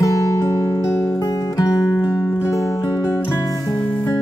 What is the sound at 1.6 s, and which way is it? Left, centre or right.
Music, left.